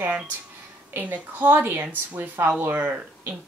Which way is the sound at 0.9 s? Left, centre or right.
Right.